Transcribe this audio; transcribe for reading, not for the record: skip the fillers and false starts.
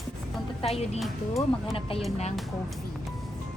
Punta tayo dito, maghanap tayo ng coffee.